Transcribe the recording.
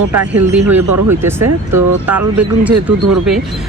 মোটা হেলদি হয়ে বড় হইতেছে। তো তাল বেগুন যেহেতু ধরবে,